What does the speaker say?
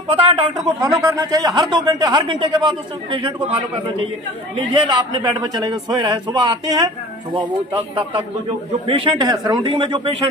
पता है डॉक्टर को फॉलो करना चाहिए, हर 2 घंटे हर घंटे के बाद उस पेशेंट को फॉलो करना चाहिए। नहीं, ये अपने बेड पर चले गए, सोए रहे। सुबह आते हैं, सुबह वो तब तक वो जो पेशेंट है सराउंडिंग में जो पेशेंट।